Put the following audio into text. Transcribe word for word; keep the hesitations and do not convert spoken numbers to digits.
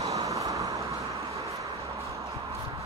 (no speech)